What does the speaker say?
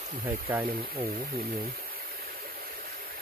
ហើយកាយនឹងអូញាតិញោម។